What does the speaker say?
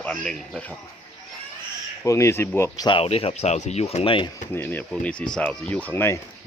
อันหนึ่งนะครับ พวกนี้สิบวกสาวด้วยครับสาวสิอยู่ข้างในนี่เนี่ยพวกนี้สีสาวสิอยู่ข้างใน